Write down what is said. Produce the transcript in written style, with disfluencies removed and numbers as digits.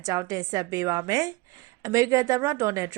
အကြောင်းတင်ဆက်ပေးပါမယ်။ အမေရိကန်သမ္မတဒေါ်နယ်ထ